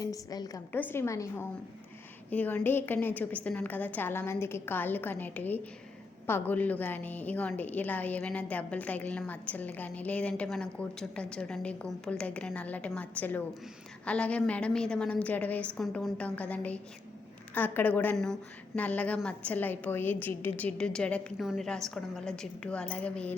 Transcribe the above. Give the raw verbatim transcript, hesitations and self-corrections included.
Friends, welcome to Srimani home. ఇదిగోండి, ఇక్కడ నేను చూపిస్తున్నాను కదా, చాలామందికి కాళ్ళకు అనేటివి పగుళ్ళు కానీ, ఇగోండి ఇలా ఏవైనా దెబ్బలు తగిలిన మచ్చలు కానీ, లేదంటే మనం కూర్చుంటాం చూడండి గుంపుల దగ్గర నల్లటి మచ్చలు, అలాగే మెడ మీద మనం జడ వేసుకుంటూ ఉంటాం కదండి, అక్కడ కూడాను నల్లగా మచ్చలు అయిపోయి జిడ్డు జిడ్డు జడకి నూనె రాసుకోవడం వల్ల జిడ్డు, అలాగే వేలు.